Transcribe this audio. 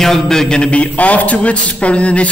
Are going to be afterwards. It's probably the next.